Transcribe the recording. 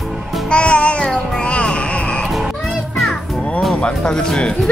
많다, 그치?